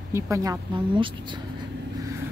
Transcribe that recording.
Непонятно. Может,